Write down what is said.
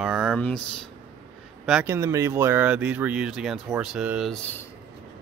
Arms. Back in the medieval era, these were used against horses.